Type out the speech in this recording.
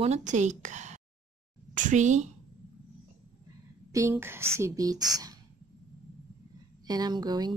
Want to take 3 pink seed beads and I'm going